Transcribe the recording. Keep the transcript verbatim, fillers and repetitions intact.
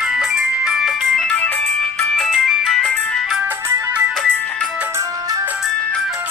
(no speech)